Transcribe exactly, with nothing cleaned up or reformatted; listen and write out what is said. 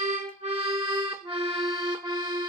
(no speech)